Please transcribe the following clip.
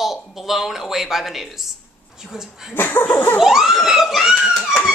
Blown away by the news. You guys are pregnant.